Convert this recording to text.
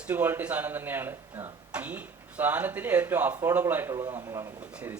Quality സാധനം തന്നെയാണ്. ഈ സാധനത്തിൽ ഏറ്റവും അഫോർഡബിൾ ആയിട്ടുള്ളത് നമ്മളാണ് കൊടുക്കുന്നത്. ശരി.